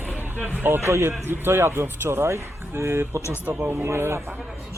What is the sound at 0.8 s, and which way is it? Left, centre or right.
Speech, right.